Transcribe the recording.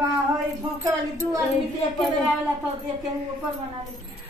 है झोंके वाली दू आदमी के एके बेर आवेला तो एक के ऊपर बना ले।